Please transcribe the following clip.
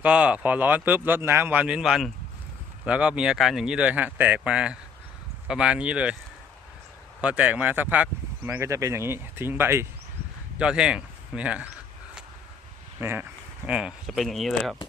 ก็พอร้อนปุ๊บรดน้ำวันเว้นวัน แล้วก็มีอาการอย่างนี้เลยฮะ แตกมา ประมาณนี้เลย พอแตกมาสักพักมันก็จะเป็นอย่างนี้ทิ้งใบ ยอดแห้งนี่ฮะ นี่ฮะ จะเป็นอย่างนี้เลยครับ